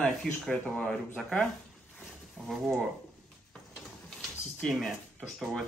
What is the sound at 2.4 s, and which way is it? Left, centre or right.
Speech, centre.